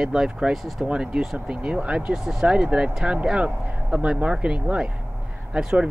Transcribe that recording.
Midlife crisis to want to do something new. I've just decided that I've timed out of my marketing life. I've sort of